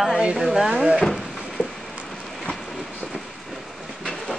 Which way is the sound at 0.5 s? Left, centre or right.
Centre.